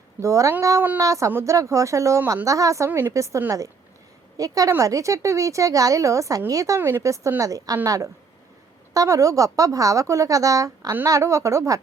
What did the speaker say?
దూరంగా ఉన్న సముద్ర ఘోషలో మందహాసం వినిపిస్తున్నది. ఇక్కడ మర్రి చెట్టు వీచే గాలిలో సంగీతం వినిపిస్తున్నది అన్నాడు. తమరు గొప్ప భావకులు కదా అన్నాడు ఒకడు.